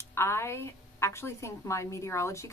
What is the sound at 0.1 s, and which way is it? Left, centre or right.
A woman's voice, left.